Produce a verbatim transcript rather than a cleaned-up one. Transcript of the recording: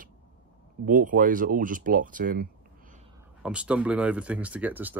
Walkways are all just blocked in. I'm stumbling over things to get to stuff.